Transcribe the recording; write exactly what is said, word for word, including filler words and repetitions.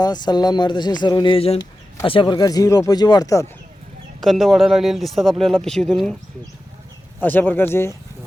सल्ला, मार्गदर्शन, सर्व नियोजन. अशा प्रकारची ही रोपं जी वाढतात, कंद वाढायला लागलेले दिसतात आपल्याला पिशवीतून अशा प्रकारचे.